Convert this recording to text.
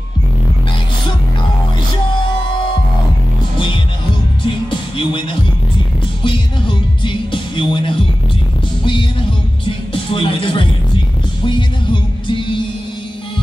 Make some noise, y'all! We in a hoopty, you in a hoopty, we in a hoopty, you in a hoopty, we in a hoopty, you in a hoopty, we in a hoopty.